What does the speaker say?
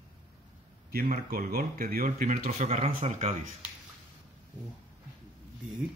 ¿Quién marcó el gol que dio el primer trofeo Carranza al Cádiz? Dieguito.